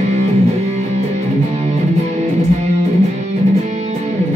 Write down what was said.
(no speech)